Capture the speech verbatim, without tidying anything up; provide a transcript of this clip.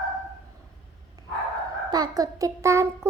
ฝากกดติดตาม